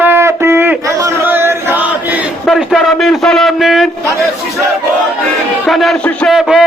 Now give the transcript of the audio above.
মাটি, ব্যারিস্টার আমির সালাম নিন, ধানের শীষে।